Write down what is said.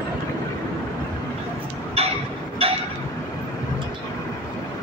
(no speech)